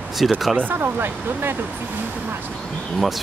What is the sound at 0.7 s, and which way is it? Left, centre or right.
Speech, right.